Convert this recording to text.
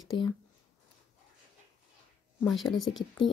हैं माशाल्लाह से कितनी।